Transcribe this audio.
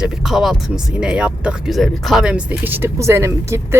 Bir kahvaltımızı yine yaptık. Güzel bir kahvemizi de içtik. Kuzenim gitti.